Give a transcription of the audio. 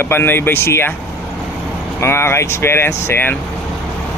Gapan Nueva Ecija, mga ka-experience, ayan.